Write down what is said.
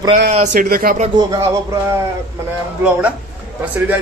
ପୁରା ସେଇଠି ଦେଖା, ପୁରା ଘୋ ଘା ହବ ପୁରା, ମାନେ ଆମ ବ୍ଲଗଟା ପୁରା ସେଇଠି।